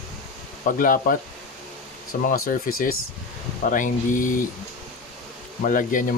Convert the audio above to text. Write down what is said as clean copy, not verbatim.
Paglapat sa mga surfaces para hindi malagyan yung